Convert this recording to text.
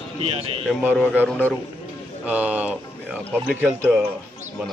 MRO గారు ఉన్నారు, public health మన.